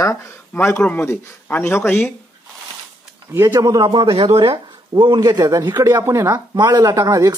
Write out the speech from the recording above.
मायक्रोममध्ये. आणि हो काही याच्यामधून आपण आता ह्या दोऱ्या वळून घेतल्यात आणि इकडे आपण आहे ना माळेला टाकणार. एक.